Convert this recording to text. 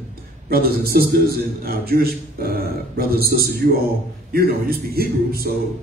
Brothers and sisters and our Jewish brothers and sisters, you all, you know, you speak Hebrew, so.